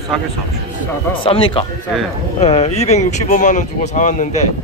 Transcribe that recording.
싸게 사오셨어요. 쌉니까? 예. 265만 원 주고 사왔는데.